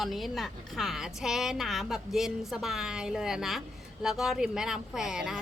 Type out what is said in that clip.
อนนี้นะขาแช่น้ำแบบเย็นสบายเลยอะนะ แล้วก็ริมแม่น้ำแควนะคะ